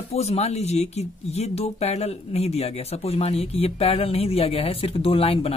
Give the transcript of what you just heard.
Suppose मान लीजिए कि ये दो पैरेलल नहीं दिया गया, सपोज मानिए कि ये पैरेलल नहीं दिया गया है, सिर्फ दो लाइन बना।